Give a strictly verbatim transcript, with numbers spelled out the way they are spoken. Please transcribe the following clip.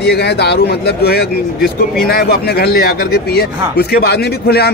दिए गए हैं दारू, मतलब जो है जिसको पीना है वो अपने घर ले आकर के पिए। हाँ। उसके बाद में भी खुलेआम।